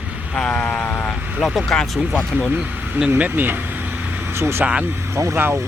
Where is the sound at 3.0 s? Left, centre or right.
Right.